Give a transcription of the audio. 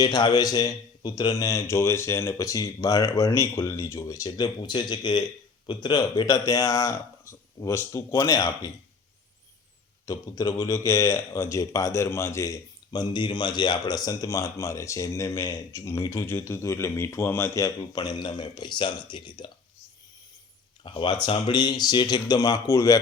શેઠ આવે છે, પુત્રને જોવે છે અને પછી બરણી ખુલ્લી જોવે છે, એટલે પૂછે છે કે પુત્ર, બેટા, ત્યાં આ વસ્તુ કોને આપી? તો પુત્ર બોલ્યો કે જે પાદરમાં, જે મંદિરમાં જે આપણા સંત મહાત્મા રહે છે, એમને મેં મીઠું જોઈતું હતું એટલે મીઠું આમાંથી આપ્યું, પણ એમના મેં પૈસા નથી લીધા. આ વાત સાંભળી શેઠ એકદમ આકુળ.